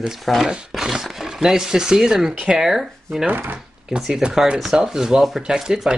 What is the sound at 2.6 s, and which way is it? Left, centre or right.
Speech, centre.